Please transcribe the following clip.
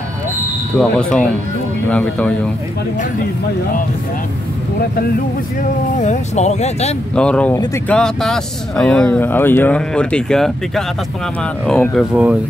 2-0 Imam Pitoyo. Paling orang lima ya. Kurang telu wis ya, seloro ya, Cen. Loro. Ini tiga atas. Oh iya, ur 3. Tiga atas pengamat. Oke, Bos.